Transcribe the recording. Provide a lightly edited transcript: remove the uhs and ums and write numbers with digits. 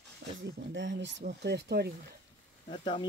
از این ده همیست افطاری بود. حتی.